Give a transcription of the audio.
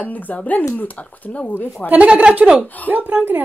እንግዛ ብለን እንውጣ አልኩትና ውቤ ከኋላ ተነጋግራችሁ ነው? ያው prank ነው።